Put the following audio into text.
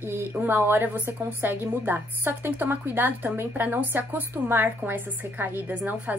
E uma hora você consegue mudar. Só que tem que tomar cuidado também para não se acostumar com essas recaídas, não fazer